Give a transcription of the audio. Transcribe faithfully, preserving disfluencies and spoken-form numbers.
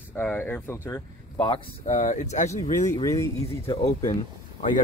Uh, air filter box. Uh, it's actually really, really easy to open. All you gotta